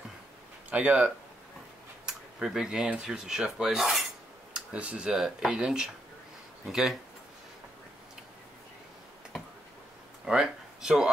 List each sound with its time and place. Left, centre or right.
0.7 s speech: centre
4.6 s speech: centre
10.2 s a sound: centre